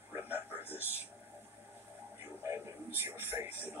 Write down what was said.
Remember this. You may lose your faith in